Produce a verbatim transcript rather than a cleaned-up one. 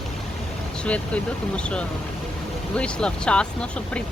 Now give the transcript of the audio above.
Швидко йду, тому що вийшла вчасно, щоб прийти.